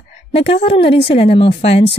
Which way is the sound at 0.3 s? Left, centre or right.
Left.